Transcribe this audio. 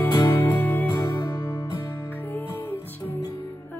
Creature.